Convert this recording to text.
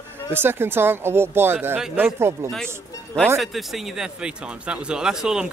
The second time I walked by there, no problems. They said they've seen you there 3 times. That was all. That's all I'm.